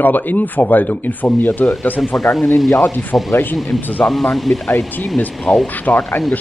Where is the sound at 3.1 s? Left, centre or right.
Left.